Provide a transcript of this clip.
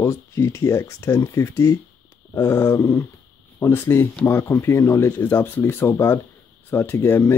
GTX 1050. Honestly, my computer knowledge is absolutely so bad, so I had to get a